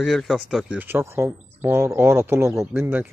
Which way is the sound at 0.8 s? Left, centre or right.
Right.